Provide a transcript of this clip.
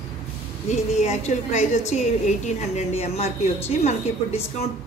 ఇది actual price వచ్చి 1800 అండి ఎంఆర్పి వచ్చి. మనకి ఇప్పుడు డిస్కౌంట్.